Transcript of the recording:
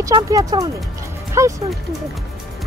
Aici în piața unde? Hai să întrebăm.